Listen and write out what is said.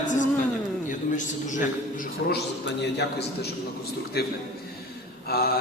Це запитання. Я думаю, що це дуже, дуже хороше запитання. Я дякую за те, що воно конструктивне.